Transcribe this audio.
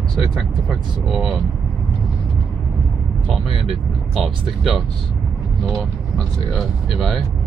Så jeg tenkte faktisk å ta meg en liten avstikker nå mens jeg er i vei.